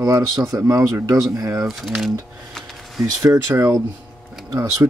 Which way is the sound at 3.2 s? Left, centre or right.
Right.